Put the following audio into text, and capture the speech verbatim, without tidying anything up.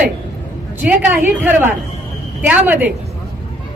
जे काही ठरवाल त्यामध्ये.